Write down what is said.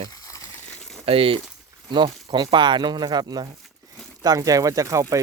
ไอ เนาะของป่าเนาะนะครับนะ ตั้งใจว่าจะเข้าไป